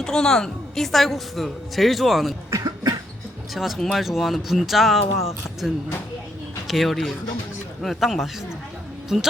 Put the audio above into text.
쫀한 이 쌀국수 제일 좋아하는, 제가 정말 좋아하는 분짜와 같은 계열이에요. 네, 딱 맛있어. 분짜.